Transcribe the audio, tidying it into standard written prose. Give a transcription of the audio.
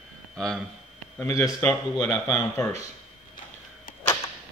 Let me just start with what I found first.